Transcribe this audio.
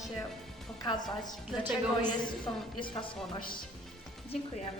Się pokazać, dlaczego jest ta słoność. Dziękujemy.